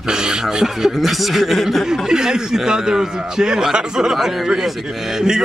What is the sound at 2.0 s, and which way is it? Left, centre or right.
A man's voice, centre.